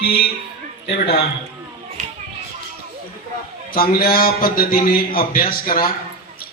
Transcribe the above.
की ते बेटा, चांगल्या पद्धतीने अभ्यास करा.